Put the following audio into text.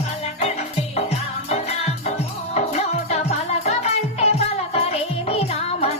పలకండి రామనామము. నోట పలకమంటే పలకరేమి. రామ.